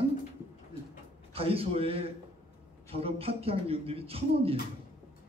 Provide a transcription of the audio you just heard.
다이소에 저런 파티 안경들이 1,000원이에요.